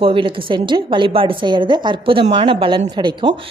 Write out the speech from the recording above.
கோவிலுக்கு சென்று வழிபாடு செய்கிறது அற்புதமான பலன் கிடைக்கும்.